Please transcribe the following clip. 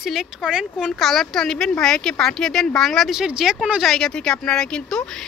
Select করেন কোন কালারটা নেবেন, ভাইয়াকে পাঠিয়ে দেন। বাংলাদেশের যে কোনো জায়গা থেকে আপনারা কিন্তু